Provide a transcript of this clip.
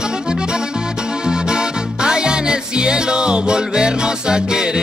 Allá en el cielo volvernos a querer.